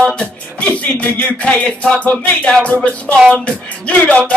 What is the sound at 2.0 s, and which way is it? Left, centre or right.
Speech, left.